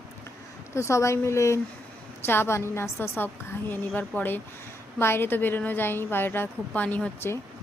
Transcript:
তো সবাই মিলে চা পানি নাস্তা সব খাইয়ে নিবার পরে বাইরে তো বেরোনো যায়নি, বাইরেটা খুব পানি হচ্ছে।